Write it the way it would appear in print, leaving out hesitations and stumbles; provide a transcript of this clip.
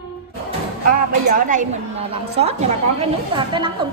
Bây giờ ở đây mình làm sốt nha bà con, cái nước cái nấm đông.